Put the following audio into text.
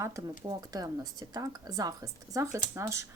По активності. Так, захист. Захист наш.